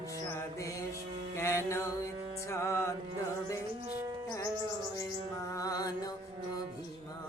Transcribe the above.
স্বদেশ, কেন এ ছদ্মবেশ, কেন এ মান অভিমান?